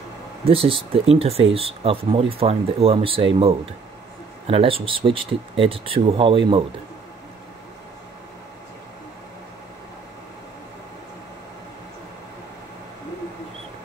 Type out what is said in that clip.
This is the interface of modifying the OMSA mode, and let's switch it to Huawei mode.